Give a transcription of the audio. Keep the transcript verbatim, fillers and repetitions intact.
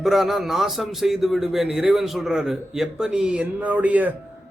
நாசம் செய்து விடுவேன். இறைவன் சொல்றாரு, எப்ப நீ என்னுடைய